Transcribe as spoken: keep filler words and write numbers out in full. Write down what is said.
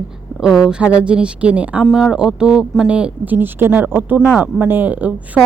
সাজার জিনিস কেনে। আমার অত মানে জিনিস কেনার অত না মানে শখ।